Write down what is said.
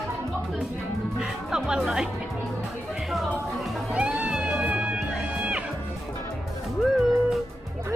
ทำอะไร